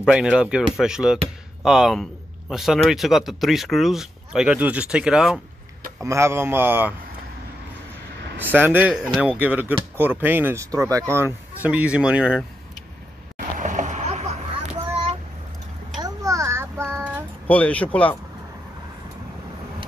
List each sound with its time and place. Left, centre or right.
0.0 s speech: centre
8.5 s speech: centre
13.6 s boat: right
16.0 s a sound: centre
17.5 s speech: centre